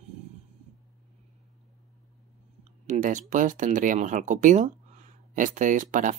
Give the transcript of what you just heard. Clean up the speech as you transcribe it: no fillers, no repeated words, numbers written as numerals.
Después tendríamos al Cupido. Este dispara